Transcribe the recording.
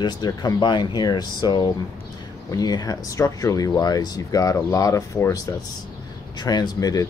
They're combined here, so when you structurally wise, you've got a lot of force that's transmitted.